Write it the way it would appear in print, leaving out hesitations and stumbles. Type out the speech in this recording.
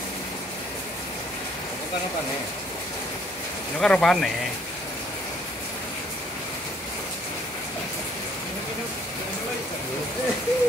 Bukan apa nih? Ini kan rupane.